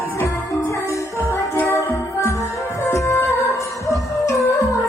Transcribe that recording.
ฉันก็จะฟังเธอ ทุก